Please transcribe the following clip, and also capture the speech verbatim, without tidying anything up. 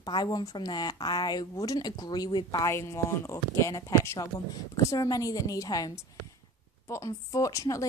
Buy one from there. I wouldn't agree with buying one or getting a pet shop one because there are many that need homes. But unfortunately,